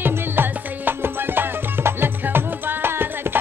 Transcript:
مل سئي مومل لک مبارڪ.